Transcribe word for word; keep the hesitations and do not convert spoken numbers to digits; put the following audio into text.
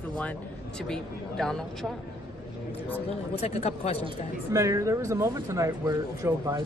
The one to beat Donald Trump. Absolutely. We'll take a couple questions, guys. Mayor, there was a moment tonight where Joe Biden.